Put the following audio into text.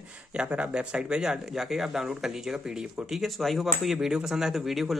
या फिर आप वेबसाइट पे जाके आप डाउनलोड कर लीजिएगा PDF को, ठीक है। सो I hope आपको ये वीडियो पसंद आए तो वीडियो को।